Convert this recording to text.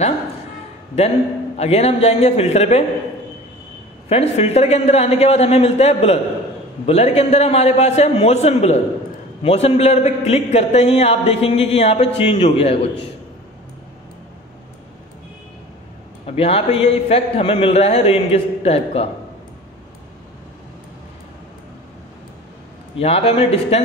ना। Then again हम जाएंगे फिल्टर पे। फ्रेंड्स फिल्टर के अंदर आने के बाद हमें मिलता है ब्लर। ब्लर के अंदर हमारे पास है motion blur. Motion blur पे क्लिक करते ही आप देखेंगे कि यहाँ पे चेंज हो गया है कुछ। अब यहाँ पे ये इफेक्ट हमें मिल रहा है रेन के टाइप का। यहाँ पे हमने डिस्टेंस